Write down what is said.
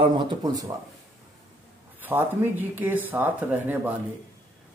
और महत्वपूर्ण सवाल, फातमी जी के साथ रहने वाले